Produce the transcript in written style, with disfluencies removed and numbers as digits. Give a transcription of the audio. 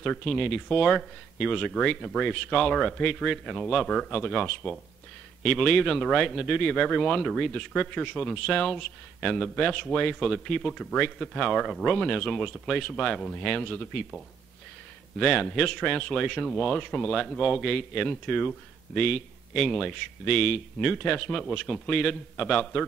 1384. He was a great and a brave scholar, a patriot, and a lover of the gospel. He believed in the right and the duty of everyone to read the scriptures for themselves, and the best way for the people to break the power of Romanism was to place a Bible in the hands of the people. Then his translation was from the Latin Vulgate into the English. The New Testament was completed about